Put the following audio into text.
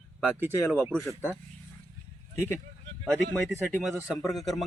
बाकीच्या याला वापरू शकता. ठीक आहे. अधिक माहितीसाठी माझा संपर्क क्रमांक.